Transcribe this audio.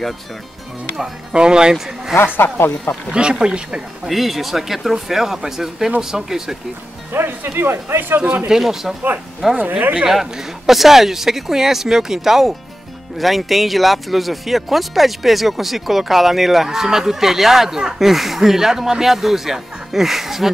Obrigado, senhor. Opa. Vamos lá, então. Uma sacolinha pra... Deixa eu pegar. Vixe, isso aqui é troféu, rapaz. Vocês não têm noção que é isso aqui. Sérgio, você viu? Aí seu nome Vocês não têm noção. Não, eu vi, obrigado. Ô Sérgio, você que conhece meu quintal, já entende lá a filosofia, quantos pés de pêssego eu consigo colocar lá nele lá? Em cima do telhado? Telhado uma meia dúzia. Em cima